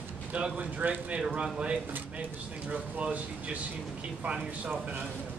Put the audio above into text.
Doug, when Drake made a run late and made this thing real close, you just seemed to keep finding yourself in a